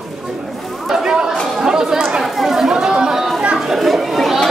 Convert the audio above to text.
もうちょっと前。